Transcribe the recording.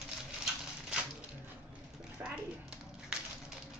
Færdig.